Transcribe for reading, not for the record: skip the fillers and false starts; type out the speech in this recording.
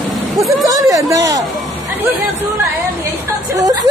不是遮脸的，脸要出来啊，脸要出来。不是。